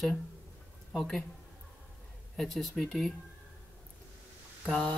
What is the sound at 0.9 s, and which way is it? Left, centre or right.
Speech, centre.